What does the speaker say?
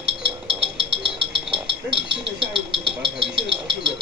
那你现在下一步是怎么安排？你现在从事的？